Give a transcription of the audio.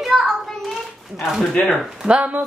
After dinner. Vamos.